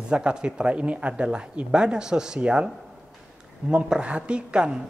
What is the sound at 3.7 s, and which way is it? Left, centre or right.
A man's voice, centre.